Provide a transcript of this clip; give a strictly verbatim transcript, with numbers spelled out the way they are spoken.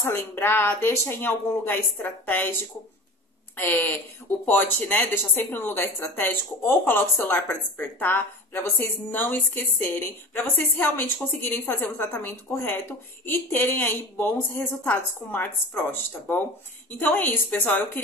Lembrar, deixa em algum lugar estratégico. É, o pote, né, deixa sempre no lugar estratégico ou coloca o celular para despertar, para vocês não esquecerem, para vocês realmente conseguirem fazer um tratamento correto e terem aí bons resultados com o Max Prost, tá bom? Então é isso, pessoal, eu queria